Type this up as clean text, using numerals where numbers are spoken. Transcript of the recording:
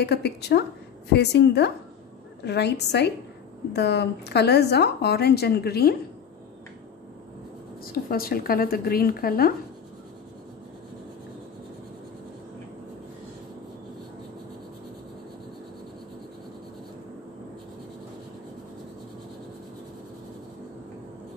Take a picture facing the right side. The colors are orange and green. So first I'll color the green color.